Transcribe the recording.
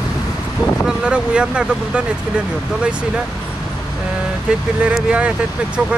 Bu kurallara uyanlar da bundan etkileniyor. Dolayısıyla tedbirlere riayet etmek çok